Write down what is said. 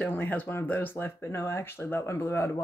It only has one of those left, but no, actually that one blew out a while.